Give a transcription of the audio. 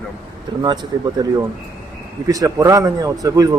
13-й батальйон. І після поранення оце визволили.